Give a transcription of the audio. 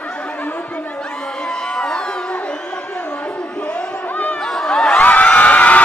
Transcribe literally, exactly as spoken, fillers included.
ಜನ ಯೂತ್ ಎಲ್ಲ ನೋಡಿ, ಅವಾಗಿಂದ ಹೆಣ್ಮಕ್ಳ ವಾಯ್ಸ್ ಜೋರಾಗಿ.